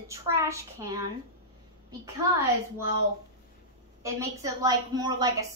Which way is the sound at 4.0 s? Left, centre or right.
Centre.